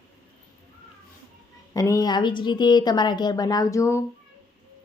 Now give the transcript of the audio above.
અને આવી જ રીતે તમારા ઘેર બનાવજો.